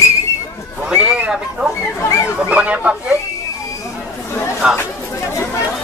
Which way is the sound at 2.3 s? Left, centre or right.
Centre.